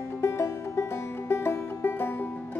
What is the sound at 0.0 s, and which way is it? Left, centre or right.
Music, left.